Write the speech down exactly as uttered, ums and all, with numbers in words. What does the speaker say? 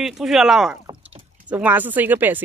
不需要拉网，这网是是一个摆设。